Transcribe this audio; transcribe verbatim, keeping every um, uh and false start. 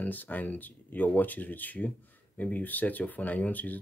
And your watch is with you. Maybe you set your phone and you want to use it.